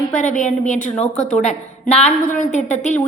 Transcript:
பயன்பெற வேண்டும் என்ற நோக்கத்துடன் நான் முதல்வன் திட்டத்தில்.